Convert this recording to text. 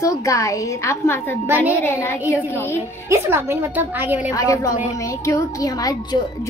तो गाइस आप हमारे साथ बने रहना, क्योंकि इस व्लॉग में मतलब आगे वाले व्लॉगों में, क्योंकि हमारे जो।